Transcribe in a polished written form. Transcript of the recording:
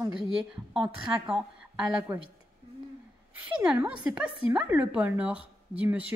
Grillé en trinquant à l'aquavit. Finalement, c'est pas si mal le pôle Nord, dit M.